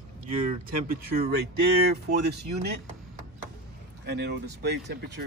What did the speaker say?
Your temperature right there for this unit, and it'll display temperature.